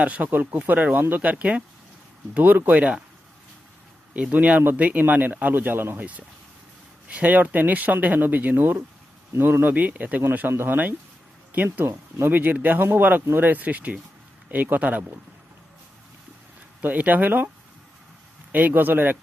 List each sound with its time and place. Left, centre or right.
0.0 s speech: right
4.1 s speech: right
7.1 s speech: right
10.5 s speech: right
11.5 s speech: right
16.8 s speech: right
18.5 s speech: right